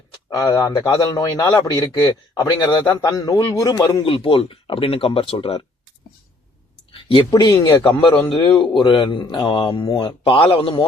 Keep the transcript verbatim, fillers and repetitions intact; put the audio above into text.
அந்த காதல் நோயினால அப்படி இருக்கு அப்படிங்கறத தான் தன் நூல் உரு மருங்குல் போல் அப்படின்னு கம்பர் சொல்றாரு. எப்படி இங்க கம்பர் வந்து ஒரு பாலை வந்து.